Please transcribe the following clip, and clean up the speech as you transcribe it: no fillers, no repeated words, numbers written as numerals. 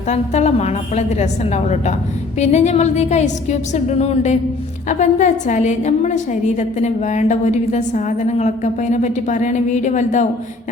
തണുത്തള്ളമാണ്, അപ്പോഴത് രസം ഉണ്ടാവുള്ളൂ കേട്ടോ. പിന്നെ നമ്മളിതേക്ക് ഐസ് ക്യൂബ്സ് ഇടണമുണ്ട്. അപ്പോൾ എന്താ വെച്ചാൽ നമ്മുടെ ശരീരത്തിന് വേണ്ട ഒരുവിധ സാധനങ്ങളൊക്കെ, അപ്പോൾ അതിനെപ്പറ്റി പറയുകയാണെങ്കിൽ വീഡിയോ വലുതാവും.